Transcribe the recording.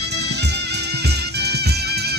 (no speech)